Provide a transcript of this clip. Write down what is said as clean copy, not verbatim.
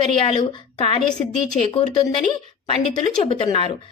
ఐశ్వర్యాలు, కార్యసిద్ధి చేకూరుతుందని పండితులు చెబుతున్నారు.